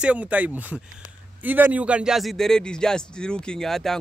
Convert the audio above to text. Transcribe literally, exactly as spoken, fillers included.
Same time. Even you can just see the ladies just looking at.